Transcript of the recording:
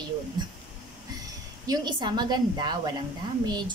Yun. Yung isa maganda, walang damage.